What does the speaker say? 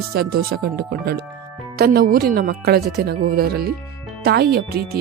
ಸಂತೋಷ ಕಂಡುಕೊಂಡಳು. ತನ್ನ ಊರಿನ ಮಕ್ಕಳ ಜೊತೆ ನಗುವುದರಲ್ಲಿ ತಾಯಿಯ ಪ್ರೀತಿ.